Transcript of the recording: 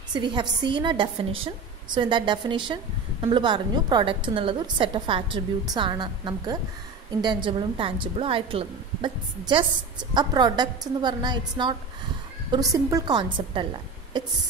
So we have seen a definition. So in that definition നമ്മൾ പറഞ്ഞു product എന്നുള്ളത് ഒരു set of attributes ആണ് നമുക്ക് ഇൻടാഞ്ചിബിളും ടാഞ്ചിബിളും ആയിട്ടുള്ളത്. But just A product എന്ന് പറഞ്ഞാൽ it's not ഒരു സിമ്പിൾ കോൺസെപ്റ്റ് അല്ല. ഇറ്റ്സ്